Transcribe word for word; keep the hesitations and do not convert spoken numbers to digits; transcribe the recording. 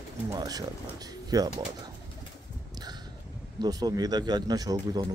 माशाअल्लाह जी, क्या बात है। दोस्तों, उम्मीद है कि अज ना शौक भी तुहानू।